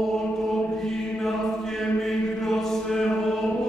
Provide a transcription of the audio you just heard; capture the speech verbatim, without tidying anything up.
Bdí nad těmi, kdo se ho.